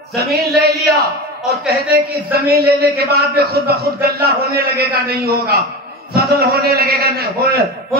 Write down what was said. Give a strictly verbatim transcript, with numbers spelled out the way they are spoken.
जमीन ले लिया और कहते कि जमीन लेने के बाद में खुद ब खुद गल्ला होने लगेगा, नहीं होगा, फसल होने लगेगा, नहीं हो,